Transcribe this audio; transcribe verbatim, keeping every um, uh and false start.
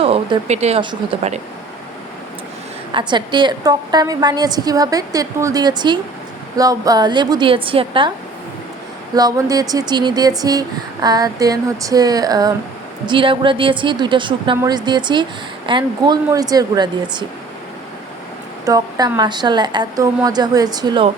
ওদের পেটে অসুখ হতে পারে। আচ্ছা, টে টকটা আমি বানিয়েছি কীভাবে? তেঁতুল দিয়েছি, লব লেবু দিয়েছি একটা, লবণ দিয়েছি, চিনি দিয়েছি, দেন হচ্ছে জিরা গুঁড়া দিয়েছি, দুইটা শুকনা মরিচ দিয়েছি অ্যান্ড গোলমরিচের গুঁড়া দিয়েছি। টকটা মাশাআল্লাহ এত মজা হয়েছিল।